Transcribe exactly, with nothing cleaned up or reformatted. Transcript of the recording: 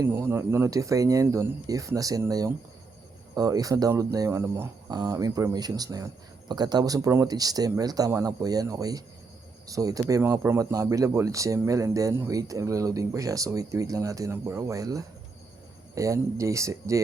Mo, no-notify niya yun dun if na-send na yung or if na-download na yung ano mo, uh, informations na yun. Pagkatapos ng format H T M L, tama na po yan, okay? So ito pa yung mga format na available, H T M L, and then wait, loading pa siya. So wait, wait lang natin for a while. Ayan, J, J.